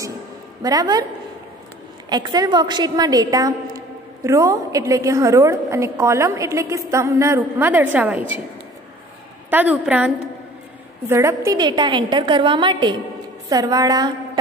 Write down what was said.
છે, બરાબર? Excel વર્કશીટમાં data row એટલે કે હરોળ અને કોલમ એટલે કે સ્તંભના રૂપમાં દર્શાવાય છે. તદુપરાંત ઝડપથી ડેટા એન્ટર કરવા માટે સરવાળા.